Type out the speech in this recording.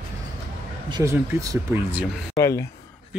Сейчас возьмем пиццу и поедим. Правильно.